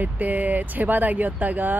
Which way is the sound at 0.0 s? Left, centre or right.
Right.